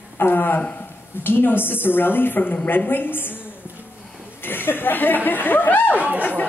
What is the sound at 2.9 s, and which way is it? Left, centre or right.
Speech, left.